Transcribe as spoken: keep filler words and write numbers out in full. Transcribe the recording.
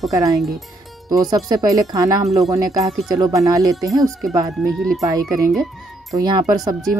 कराएंगे। तो सबसे पहले खाना हम लोगों ने कहा कि चलो बना लेते हैं, उसके बाद में ही लिपाई करेंगे। तो यहाँ पर सब्जी।